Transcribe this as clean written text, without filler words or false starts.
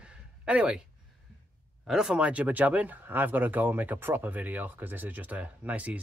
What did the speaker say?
Anyway, enough of my jibber jabbing. I've got to go and make a proper video because this is just a nice easy